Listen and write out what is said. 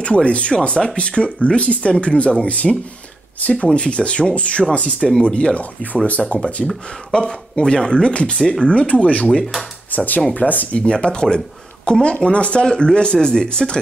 Tout aller sur un sac puisque le système que nous avons ici, c'est pour une fixation sur un système MOLLE. Alors, il faut le sac compatible. Hop, on vient le clipser, le tour est joué, ça tient en place, il n'y a pas de problème. Comment on installe le SSD? C'est très